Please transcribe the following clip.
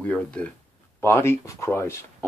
We are the body of Christ.